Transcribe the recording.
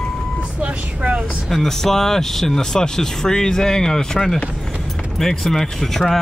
The slush froze. And the slush is freezing. I was trying to make some extra